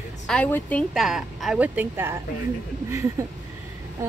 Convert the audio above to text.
I would think that. I would think that.